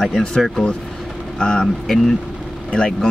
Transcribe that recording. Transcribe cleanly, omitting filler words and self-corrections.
Like in circles, in like going.